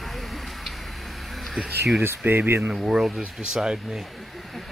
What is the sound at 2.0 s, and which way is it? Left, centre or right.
Speech, right.